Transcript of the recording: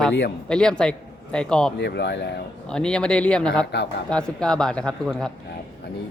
ไปเลี่ยม ไปเลี่ยมใส่กรอบ เรียบร้อยแล้ว อันนี้ยังไม่ได้เลี่ยมนะครับ 99 99 บาทนะครับทุกคนครับ ครับ อันนี้